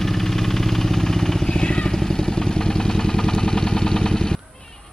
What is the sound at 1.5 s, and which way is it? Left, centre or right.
Vehicle, left.